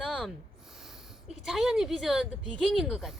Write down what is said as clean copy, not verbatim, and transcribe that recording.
이게 자연이 빚은 비경인 것 같아.